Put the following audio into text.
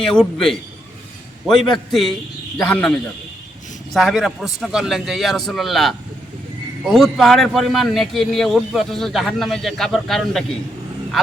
নিয়ে উঠবে ওই ব্যক্তি জাহান্নামে যাবে। সাহাবীরা প্রশ্ন করলেন যে ইয়া রাসূলুল্লাহ, উহুদ পাহাড়ের পরিমাণ নেকি নিয়ে উঠবে অথচ জাহান্নামে যে কাবার কারণটা কি?